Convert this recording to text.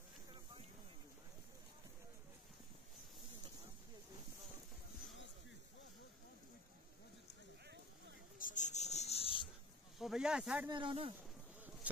ओ भैया साइड में रहो ना।